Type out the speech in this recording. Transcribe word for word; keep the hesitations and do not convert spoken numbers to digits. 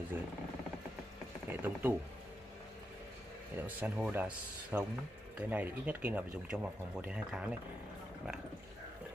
Dưới hệ thống tủ, hệ thống san hô đá sống. Cái này thì ít nhất khi nào phải dùng trong vòng khoảng một đến hai tháng này bạn.